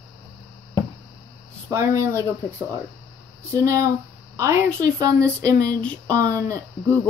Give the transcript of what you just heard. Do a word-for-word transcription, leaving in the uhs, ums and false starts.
Spider-Man Lego pixel art. So now, I actually found this image on Google.